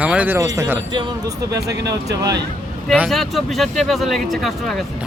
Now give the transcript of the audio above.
খামারিদের অবস্থা খারাপ। যেমন গোস্ত বেচা কিনা হচ্ছে ভাই। 23,000 24,000 টাকা বেচা লেগেছে কাস্টমার কাছে।